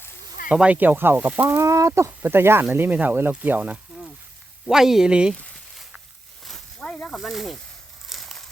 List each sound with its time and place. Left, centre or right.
0.4 s speech: centre
0.8 s speech: right
1.5 s speech: right
2.0 s speech: right
2.7 s speech: right
4.7 s speech: centre
6.4 s a sound: centre
6.8 s speech: centre
8.0 s a sound: centre